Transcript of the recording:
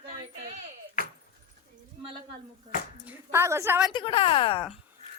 మళ్ళా కాలు మొక్క. ఆగో, శ్రవంతి కూడా.